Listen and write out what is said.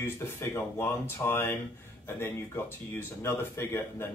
Use the figure one time, and then you've got to use another figure, and then